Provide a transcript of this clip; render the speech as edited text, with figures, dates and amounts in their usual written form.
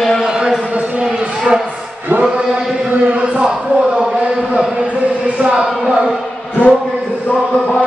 In the first of the standing sprints. Will they make it through to the top four? They'll go for the fantastic start from both. Dawkins has got the